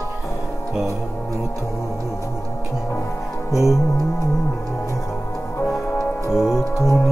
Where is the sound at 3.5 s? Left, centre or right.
Left.